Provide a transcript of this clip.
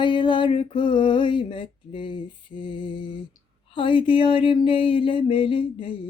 Aylar kıymetlisi. Haydi yarim neylemeli.